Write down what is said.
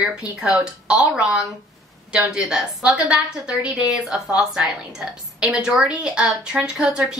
Your peacoat all wrong. Don't do this. Welcome back to 30 Days of Fall Styling Tips. A majority of trench coats or